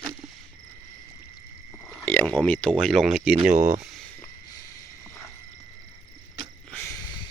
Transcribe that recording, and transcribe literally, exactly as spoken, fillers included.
ยังพอมีตัวให้ลงให้กินอยู่